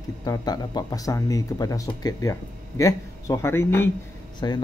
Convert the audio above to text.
Kita tak dapat pasang ni kepada soket dia. Okay, so hari ni saya nak